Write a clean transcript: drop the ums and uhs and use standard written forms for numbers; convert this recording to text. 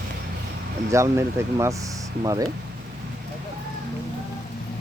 জাল মেরে থাকে, মাছ মারে।